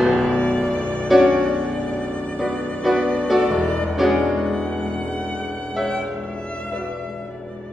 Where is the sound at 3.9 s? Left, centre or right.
Centre.